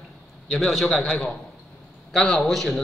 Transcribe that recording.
有没有修改开口？刚好我选的。